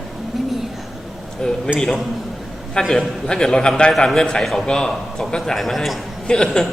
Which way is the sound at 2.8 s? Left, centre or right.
Centre.